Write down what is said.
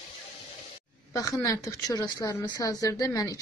Baxın, artıq churroslarımız hazırdır. Mən